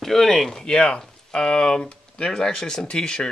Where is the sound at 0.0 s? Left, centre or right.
Centre.